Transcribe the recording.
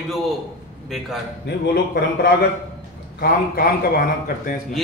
भी वो बेकार। नहीं, वो लोग परंपरागत काम का बहाना करते हैं इसमें।